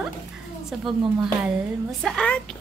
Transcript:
Sa pagmamahal mo sa akin.